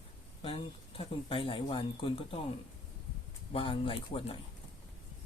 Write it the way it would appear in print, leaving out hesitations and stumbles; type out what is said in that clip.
เพราะฉะนั้นถ้าคุณไปหลายวันคุณก็ต้อง วางหลายขวดหน่อย